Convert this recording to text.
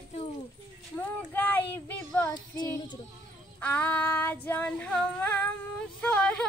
ତୁ ମୁଁ ଗାଇବି ବସି ଆ ଜହ୍ନ ମାମୁଁ।